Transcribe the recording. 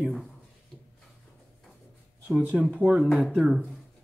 So it's important that they're